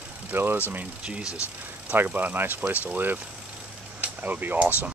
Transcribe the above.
Villas, I mean, Jesus, talk about a nice place to live. That would be awesome.